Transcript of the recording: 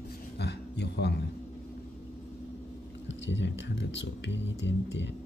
啊，又晃了。接下来它的左边一点点。